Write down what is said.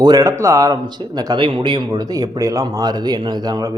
ஒரு இடத்துல ஆரம்பித்து இந்த கதை முடியும் பொழுது எப்படியெல்லாம் மாறுது, என்ன இதாங்க.